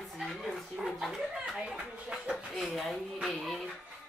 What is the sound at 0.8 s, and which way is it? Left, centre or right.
Speech, centre.